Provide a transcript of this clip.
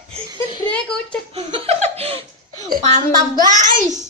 Dia kocak. Mantap guys.